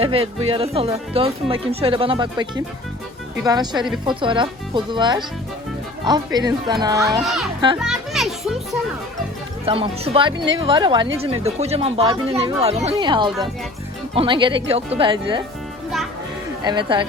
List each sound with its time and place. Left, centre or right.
0.0 s speech: centre
7.2 s a child's voice: centre
7.8 s children playing: centre
9.6 s speech: centre
16.6 s speech: centre